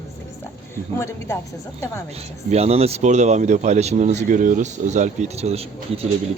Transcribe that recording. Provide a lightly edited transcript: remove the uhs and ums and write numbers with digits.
Da güzel. Umarım bir dahaki sezon devam edeceğiz. Bir yandan da spor devam ediyor. Paylaşımlarınızı görüyoruz. Özel PT ile birlikte.